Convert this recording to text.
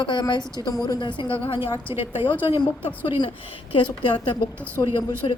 가야만 했을지도 모른다는 생각을 하니 아찔했다. 여전히 목탁 소리는 계속되었다. 목탁 소리와 물소리.